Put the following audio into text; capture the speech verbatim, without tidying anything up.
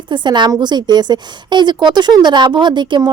দেখতেছেন আম গুছাইতে আছে। এই যে কত সুন্দর আবহাওয়া দেখে।